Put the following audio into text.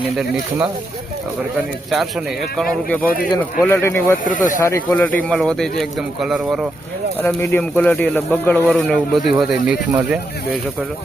અંદર મિક્સમાં આ પ્રકારની 491 રૂપિયા ભાવ છે અને ક્વોલિટીની વાત કરીએ તો સારી ક્વોલિટી માલ હોતી છે, એકદમ કલરવાળો અને મીડિયમ ક્વોલિટી એટલે બગડવાળું ને એવું બધું હોતે મિક્સમાં છે, જોઈ શકો છો.